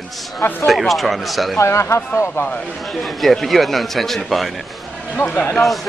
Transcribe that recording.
That he was trying to sell him. I have thought about it. Yeah, but you had no intention of buying it. Not then. I was.